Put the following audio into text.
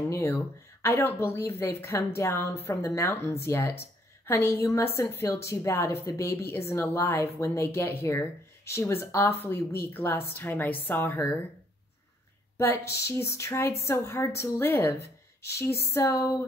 Knew. I don't believe they've come down from the mountains yet. Honey, you mustn't feel too bad if the baby isn't alive when they get here. She was awfully weak last time I saw her. But she's tried so hard to live. She's so...